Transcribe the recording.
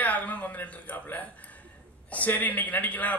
ஆகணும்னு வந்து நின்றுருக்காப்புல. சரி இன்னைக்கு நடிக்கலாம்.